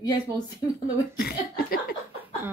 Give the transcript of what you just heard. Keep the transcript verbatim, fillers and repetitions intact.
You guys won't see me on the weekend.